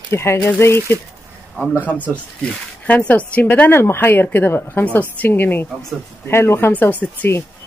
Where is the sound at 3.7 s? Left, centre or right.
Left.